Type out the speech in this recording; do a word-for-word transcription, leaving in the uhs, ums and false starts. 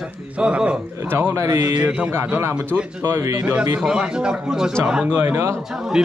Cháu hôm nay thì thông cảm cho làm một chút thôi vì đường đi khó quá. Chở một người nữa. Đi.